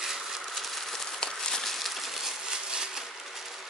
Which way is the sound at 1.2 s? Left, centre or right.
Centre.